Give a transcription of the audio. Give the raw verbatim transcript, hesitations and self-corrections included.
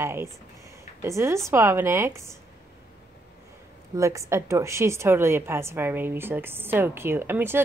This is a Suavinex. Looks adorable. She's totally a pacifier baby. She looks so cute. I mean, she looks